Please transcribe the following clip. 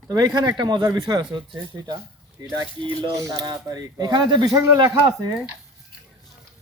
তবে এখানে একটা মজার বিষয় আছে, হচ্ছে সেটা এটা কি লো তাড়াতাড়ি। এখানে যে বিষয়গুলো লেখা আছে।